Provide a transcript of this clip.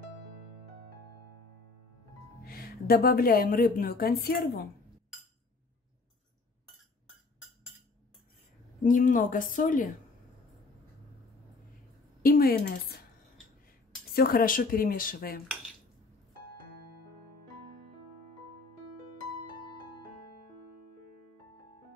Добавляем рыбную консерву, немного соли и майонез. Все хорошо перемешиваем.